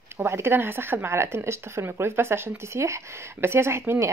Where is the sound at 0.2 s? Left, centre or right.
Right.